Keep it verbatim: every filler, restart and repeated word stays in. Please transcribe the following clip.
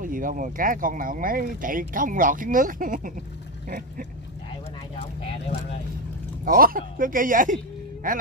Có gì đâu mà cá con nào con nấy chạy cong lọt xuống nước. Chạy bữa nay cho ông khè đi bạn ơi. Ủa, sao kỳ vậy?